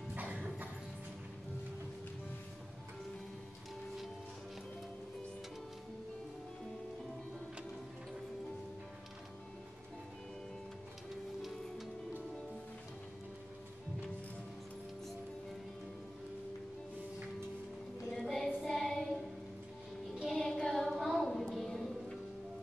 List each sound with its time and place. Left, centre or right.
0.1 s music: right
18.1 s music: centre
18.6 s child singing: centre
20.3 s a sound: centre
21.1 s music: centre